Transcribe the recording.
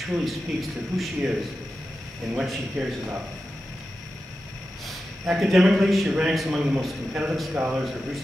Truly speaks to who she is and what she cares about. Academically, she ranks among the most competitive scholars of recent